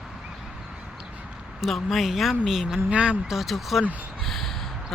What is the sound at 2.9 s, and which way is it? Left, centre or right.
Speech, centre.